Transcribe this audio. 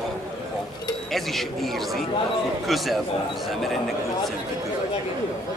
Ha ez is érzi, akkor közel van hozzá, mert ennek 5 centi köve.